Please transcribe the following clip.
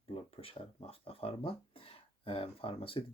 Blood pressure মাপতা পারবা। ফার্মেসিত।